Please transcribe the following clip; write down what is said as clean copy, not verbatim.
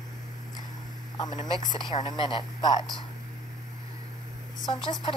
I'm going to mix it here in a minute, but so I'm just putting